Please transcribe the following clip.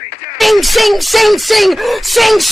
Sing, sing, sing, sing, sing.